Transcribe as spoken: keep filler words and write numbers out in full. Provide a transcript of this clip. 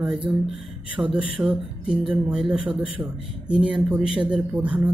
নয়জন সদস্য, তিনজন মহিলা সদস্য। ইউনিয়ন পরিষদের প্রধান।